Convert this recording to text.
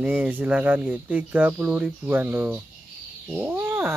Nih silakan 30 ribuan loh. Wah.